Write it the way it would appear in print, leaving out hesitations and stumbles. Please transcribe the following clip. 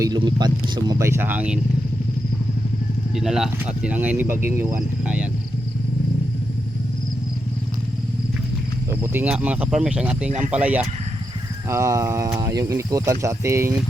Lumipad, sumabay sa hangin. Dinala at tinangay ni Bagyong Uwan. Ayan. So buti nga mga ka-farmers ang ating ampalaya, yung inikutan sa ating